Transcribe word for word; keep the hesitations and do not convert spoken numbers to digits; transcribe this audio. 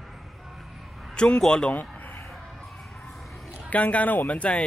中国龙。刚刚呢，我们在。